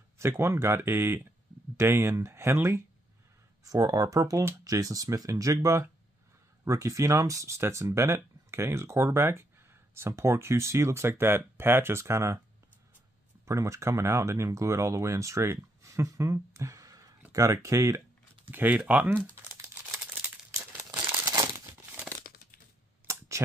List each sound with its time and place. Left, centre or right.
0.2 s speech: right
3.6 s speech: right
13.5 s speech: right
18.5 s speech: right
20.2 s crumpling: right
23.0 s clicking: right